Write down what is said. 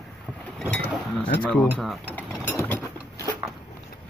And that's cool. On top.